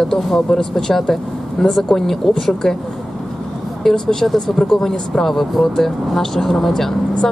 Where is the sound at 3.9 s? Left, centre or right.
Centre.